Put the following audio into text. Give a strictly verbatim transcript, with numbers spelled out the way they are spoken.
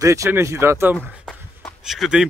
De ce ne hidratăm și cât de